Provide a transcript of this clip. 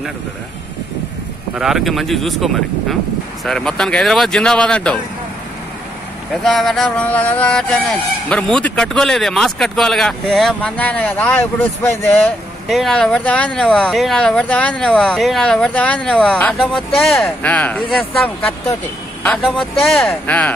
అడుగుతాడా? మరి ఆరోగ్యం మంచిగా చూసుకో మరి. సరే, మొత్తానికి హైదరాబాద్ జిందాబాద్ అంటావు. మరి మూతికి కట్టుకోలేదే, మాస్క్ కట్టుకోవాలిగా. మందాయన కదా ఇప్పుడు వచ్చిపోయింది. టీవీ నాలుగు పెడతామైంది నువ్వు, టీవీ నాలుగు పెడతామైంది నువ్వు, టీవీ నాలుగు పెడతామైంది నువ్వు. అడ్డం వస్తే తీసేస్తాం కత్తోటి, అడ్డం వస్తే.